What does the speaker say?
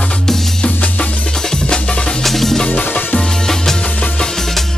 (no speech)